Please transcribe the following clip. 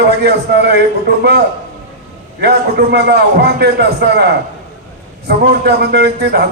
भागी असणारं हे कुटुंब, या कुटुंबाला आव्हान देत असताना समोरच्या मंडळींची.